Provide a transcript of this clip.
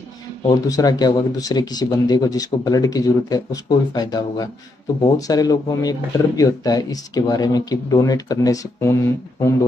और दूसरा क्या होगा कि दूसरे किसी बंदे को जिसको ब्लड की ज़रूरत है उसको भी फ़ायदा होगा। तो बहुत सारे लोगों में एक डर भी होता है इसके बारे में कि डोनेट करने से खून।